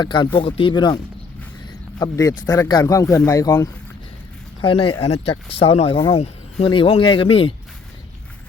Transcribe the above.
การปกติพี่น้อง อัปเดตสถานการณ์ความเคลื่อนไหวของ ภายในอาณาจักรสาวหน่อยของเฮามื้อนี้วงใหญ่ก็มี